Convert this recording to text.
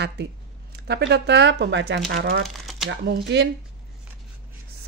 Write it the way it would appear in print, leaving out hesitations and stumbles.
Hati. Tapi tetap pembacaan tarot nggak mungkin.